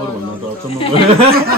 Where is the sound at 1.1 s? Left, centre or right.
Right.